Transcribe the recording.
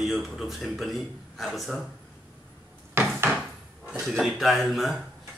यो photo frame पनि आएको छ। त्यसै गरी टाइलमा।